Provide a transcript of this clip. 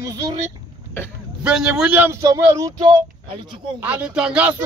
Mzuri venye William Samoei Ruto alitangaza.